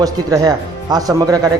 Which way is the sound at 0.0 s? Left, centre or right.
Centre.